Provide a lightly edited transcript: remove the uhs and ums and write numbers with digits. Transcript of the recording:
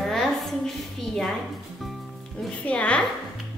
Enfiar. Enfiar.